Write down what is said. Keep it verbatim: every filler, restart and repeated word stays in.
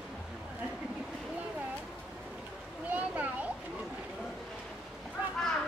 見えない？見えない？